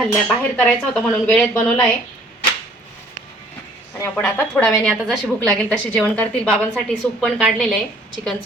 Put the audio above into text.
बाहेर करायचं होतं म्हणून वेळेत बनवलं आहे. आणि आपण आता थोड्या वेळाने, आता जशी भूक लागेल तशी जेवण करतील. बाबांसाठी सूप पण काढलेलं आहे चिकन.